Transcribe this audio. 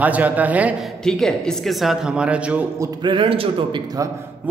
जाता है। ठीक है, इसके साथ हमारा जो उत्प्रेरण जो टॉपिक था।